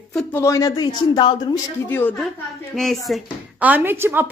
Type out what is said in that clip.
Futbol oynadığı için daldırmış gidiyordu. Neyse. Ahmetciğim.